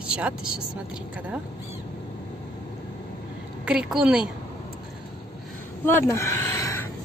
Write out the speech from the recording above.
Кричат еще, смотри-ка, да? Крикуны. Ладно.